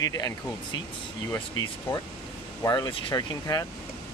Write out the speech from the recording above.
Heated and cooled seats, USB support, wireless charging pad.